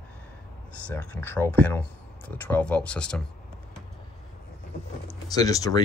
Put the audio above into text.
This is our control panel for the 12 volt system. So just to